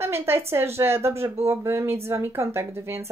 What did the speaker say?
Pamiętajcie, że dobrze byłoby mieć z Wami kontakt, więc